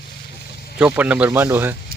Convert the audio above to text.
54 number માંડવો છે.